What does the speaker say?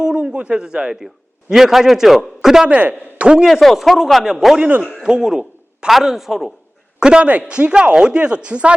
오는 곳에서 자야 돼요. 이해 가셨죠? 그 다음에 동에서 서로 가면 머리는 동으로, 발은 서로. 그 다음에 기가 어디에서 주사.